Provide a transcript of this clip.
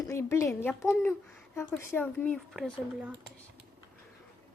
І, блін, я помню, якось я вмів приземлятись.